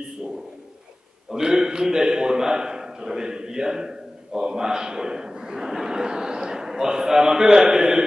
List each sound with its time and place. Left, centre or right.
1.3 s a man's voice: centre